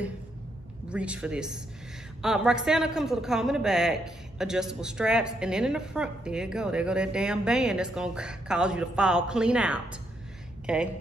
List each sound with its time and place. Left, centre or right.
0.8 s a man's voice: centre